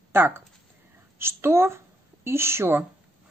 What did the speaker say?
Так, что еще?